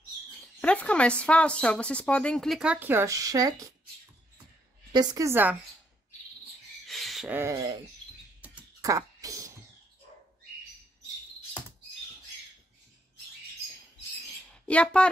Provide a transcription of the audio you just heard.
Pra ficar mais fácil, ó, vocês podem clicar aqui, ó, check, pesquisar. Check up. E aparece.